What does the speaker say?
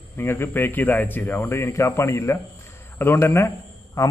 നിങ്ങൾക്ക് പാക്ക് ചെയ്ത് അയച്ചു തരും. അതുകൊണ്ട് എനിക്ക് ആ പണിയില്ല. അതുകൊണ്ട് തന്നെ.